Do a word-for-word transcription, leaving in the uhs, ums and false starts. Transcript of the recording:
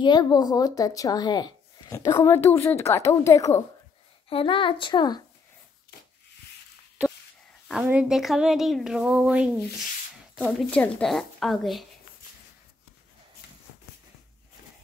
ये बहुत अच्छा है। देखो मैं दूर से दिखाता हूँ, देखो है ना अच्छा। तो आपने देखा मेरी ड्राइंग। तो अभी चलते हैं आगे।